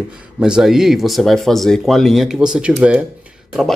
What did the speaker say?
Mas aí você vai fazer com a linha que você tiver trabalhando.